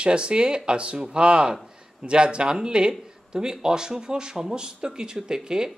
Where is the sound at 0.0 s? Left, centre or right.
Right.